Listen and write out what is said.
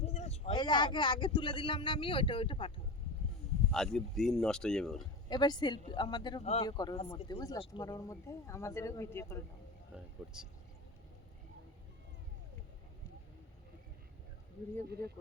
এই যে আগে আগে তুলে দিলাম না আমি, ওইটা ওইটা পাঠাবো। আজকে দিন নষ্ট হয়ে যাবে ওর। এবার সেলফি আমাদেরও ভিডিও করো ওর মধ্যে, বুঝলা? তোমার ওর মধ্যে আমাদেরও ভিডিও করে নাও। হ্যাঁ, করছি। ঘুরিয়ে ঘুরিয়ে।